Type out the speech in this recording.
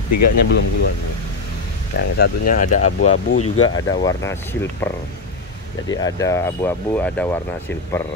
Tiganya belum keluar. Yang satunya ada abu-abu juga, ada warna silver. Jadi ada abu-abu, ada warna silver.